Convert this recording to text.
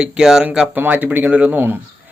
മിക്കവാറും കപ്പ മാറ്റി പിടിക്കേണ്ടി വരുമെന്ന് തോന്നുന്നു.